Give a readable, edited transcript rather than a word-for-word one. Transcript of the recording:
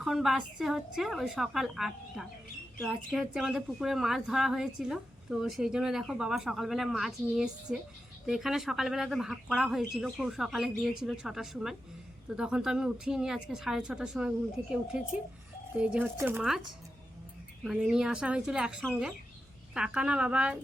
এখন বাজছে হচ্ছে ওই সকাল 8টা। তো আজকে হচ্ছে আমাদের পুকুরে মাছ ধরা হয়েছিল, তো সেই জন্য দেখো বাবা সকালবেলায় মাছ নিয়ে এসছে। তো এখানে সকালবেলাতে ভাগ করা হয়েছিল, খুব সকালে দিয়েছিল 6টার সময়। তো তখন তো আমি উঠিনি, আজকে 6:30টার সময় ঘুম থেকে উঠেছি। তো এই যে হচ্ছে মাছ মানে নিয়ে আসা হয়েছিল একসঙ্গে, কাকা না বাবা।